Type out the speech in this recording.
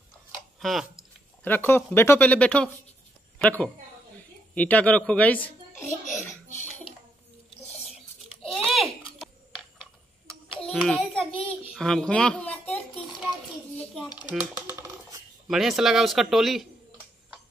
हाँ रखो, बैठो, पहले बैठो, रखो ईटा को रखो गाइस। हाँ घुमाओ, तीसरा चीज लेके आते। बढ़िया से लगा उसका टोली।